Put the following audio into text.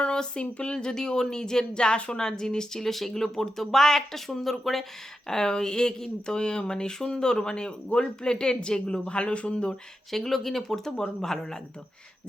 ও simple যদি ও নিজের যা সোনার জিনিস ছিল সেগুলো পরতো, বা একটা সুন্দর করে এ কিনতো, মানে সুন্দর মানে গোল্ড প্লেটের যেগুলো ভালো সুন্দর সেগুলো কিনে পরতো, বরং ভালো লাগতো।